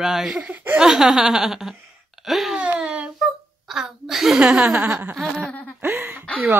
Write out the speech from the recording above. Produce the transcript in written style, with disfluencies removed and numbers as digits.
Right. Wow. You